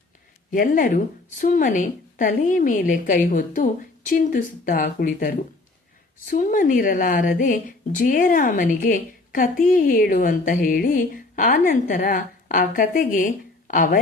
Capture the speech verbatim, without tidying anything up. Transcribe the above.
ಎಲ್ಲರೂ ಸುಮ್ಮನೆ ತಲೆಯ ಮೇಲೆ ಕೈ ಹೊತ್ತು ಚಿಂತಿಸುತ್ತಾ ಕುಳಿತರು. ಸುಮ್ಮನಿರಲಾರದೆ ಜಯರಾಮನಿಗೆ ಕತೆ ಹೇಳು ಅಂತ ಹೇಳಿ ಆನಂತರ ಆ ಕತೆಗೆ ಅವರೇ.